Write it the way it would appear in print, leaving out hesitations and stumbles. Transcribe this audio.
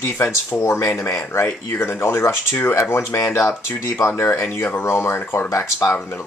Defense for man-to-man, right? You're going to only rush two, everyone's manned up, two deep under, and you have a roamer and a quarterback spy over the middle.